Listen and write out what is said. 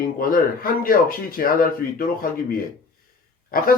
인권을 한계 없이 제한할 수 있도록 하기 위해. 아까.